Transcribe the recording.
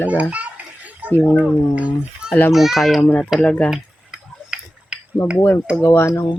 Talaga. Yung alam mong kaya mo na talaga. Mabuhay ang paggawa ng.